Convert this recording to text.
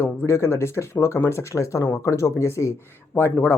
Video కింద డిస్క్రిప్షన్లో, comment సెక్షన్లో ఇస్తాను. అక్కడ నుంచి ఓపెన్ చేసి వాటిని కూడా.